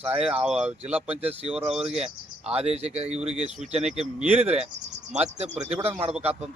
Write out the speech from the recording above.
ಜಿಲ್ಲಾ ಪಂಚಾಯತ್ ಸಿಒರವರಿಗೆ ಆದೇಶಕ್ಕೆ, ಇವರಿಗೆ ಸೂಚನೆಗೆ ಮೀರಿದರೆ ಮತ್ತೆ ಪ್ರತಿಭಟನೆ ಮಾಡ್ಬೇಕಾಗ್ತಂತ.